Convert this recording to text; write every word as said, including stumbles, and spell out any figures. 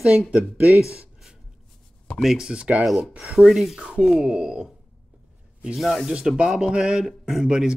Think the base makes this guy look pretty cool. He's not just a bobblehead, but he's